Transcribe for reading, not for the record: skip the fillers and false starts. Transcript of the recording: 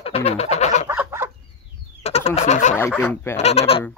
You know. This one seems to like being fed. I've never